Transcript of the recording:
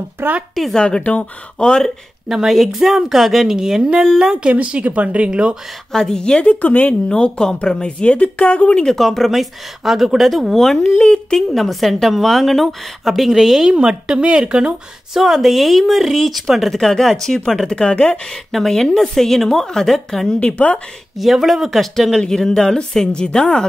Practice ஆகட்டும், R நம்ம எக்ஸாம்க்காக நீங்கள் என்னெல்லாம் கெமிஸ்ட்ரிக்கு பண்ணுறீங்களோ அது எதுக்குமே நோ காம்ப்ரமைஸ். எதுக்காகவும் நீங்கள் காம்ப்ரமைஸ் ஆகக்கூடாது. ஒன்லி திங் நம்ம சென்டம் வாங்கணும் அப்படிங்கிற எய்ம் மட்டுமே இருக்கணும். ஸோ அந்த எய்மை ரீச் பண்ணுறதுக்காக, அச்சீவ் பண்ணுறதுக்காக நம்ம என்ன செய்யணுமோ அதை கண்டிப்பாக எவ்வளவு கஷ்டங்கள் இருந்தாலும் செஞ்சு தான்.